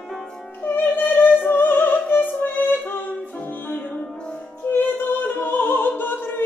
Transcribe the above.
Qu'il n'est les hommes qui souhaitent envie, qui est au long d'autrui.